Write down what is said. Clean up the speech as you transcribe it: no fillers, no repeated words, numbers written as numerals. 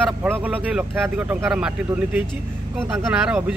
ଫଳକ ଲଗେଇ ଲକ୍ଷାଧିକ ଟଙ୍କାର ମାଟି ଦୁର୍ନୀତି ହେଇଛି ଏବଂ ତାଙ୍କ ନାଁରେ ଅଭିଯୋଗ।